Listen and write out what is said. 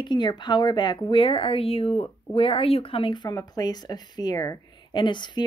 Taking your power back. Where are you coming from a place of fear? And is fear